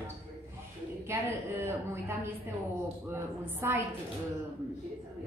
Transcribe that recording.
Chiar mă uitam, este un site.